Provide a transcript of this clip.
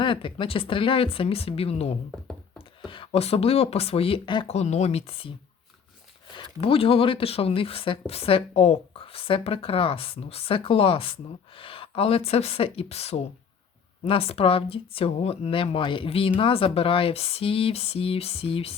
Знаєте, як наче стріляють самі собі в ногу. Особливо по своїй економіці. Будуть говорити, що в них все ок, все прекрасно, все класно. Але це все ІПСО. Насправді цього немає. Війна забирає всі, всі, всі, всі.